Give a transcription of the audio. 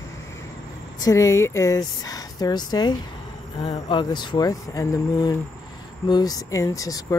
Today is Thursday, August 4th, and the moon moves into Scorpio.